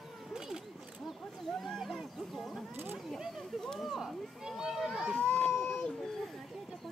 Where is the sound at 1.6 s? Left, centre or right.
Centre.